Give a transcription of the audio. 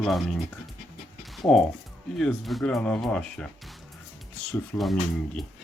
Flaming. O, i jest wygrana Wasie. Trzy flamingi.